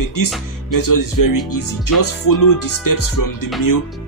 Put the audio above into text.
This method is very easy. Just follow the steps from the mail.